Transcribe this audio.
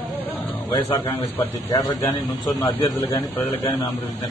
YSR Congress party కేడర్కి కానీ, నుంచున్న అభ్యర్థులు కానీ, ప్రజలకు కానీ మేము అందరూ.